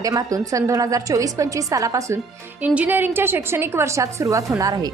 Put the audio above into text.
माध्यमातून सन 2024-25 सालापासून इंजिनिअरिंगच्या शैक्षणिक वर्षात सुरुवात होणार आहे.